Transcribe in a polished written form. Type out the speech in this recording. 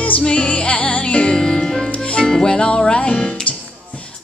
Me and you. Well, all right.